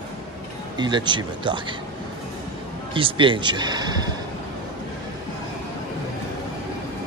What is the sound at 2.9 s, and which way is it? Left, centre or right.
Speech, centre.